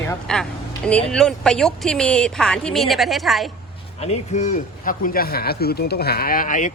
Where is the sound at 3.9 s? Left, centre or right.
Centre.